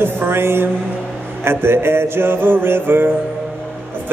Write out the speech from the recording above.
A frame at the edge of a river.